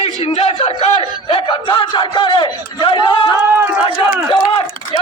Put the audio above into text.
शिंदे सरकार हे गद्दार सरकार आहे. जयराम अशोक चव्हाण.